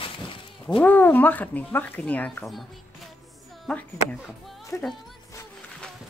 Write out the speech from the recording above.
Oeh, mag het niet? Mag ik er niet aankomen? Mag ik er niet aankomen? Doe dat.